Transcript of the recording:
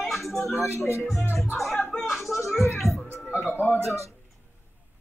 In the national championship tournament after the first day of competition.